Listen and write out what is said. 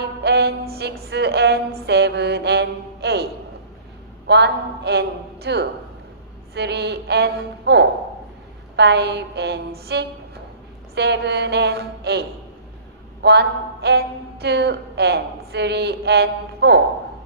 And 6 and 7 and 8. 1 and 2, 3 and 4, 5 and 6, 7 and 8. 1 and 2 and 3 and 4.